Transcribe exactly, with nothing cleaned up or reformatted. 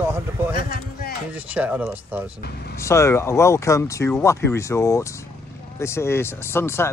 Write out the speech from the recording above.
Got a hundred baht here? Can you just check? Oh no, that's a thousand. So, uh, welcome to Wappi Resort. This is Sunset.